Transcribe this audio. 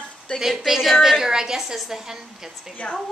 They get bigger, I guess, as the hen gets bigger. Yeah.